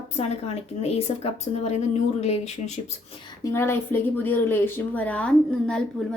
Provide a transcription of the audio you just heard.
ആണ് കാണിക്കുന്നത്. Ace of cups എന്ന് പറയുന്നത് ന്യൂ റിലേഷൻഷിപ്സ്. നിങ്ങളുടെ ലൈഫിലേക്ക് പുതിയ റിലേഷൻഷിപ്പ് വരാൻ നിന്നാൽ പോലും.